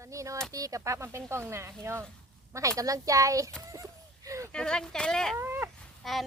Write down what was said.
ตอนนี้น้องอาร์ตี้กับปั๊บมาเป็นกองหน้าพี่น้อง มาให้กำลังใจ กำลังใจแหละ.